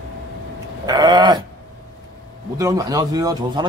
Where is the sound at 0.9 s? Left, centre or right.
Centre.